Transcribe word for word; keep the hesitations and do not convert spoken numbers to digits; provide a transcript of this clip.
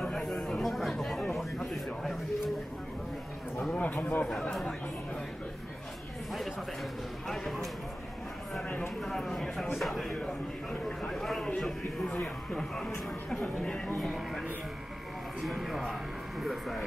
マグロのハンバーガー。はい、いらっしゃいませ。はい。飲んだら皆さん美味しいという。ください。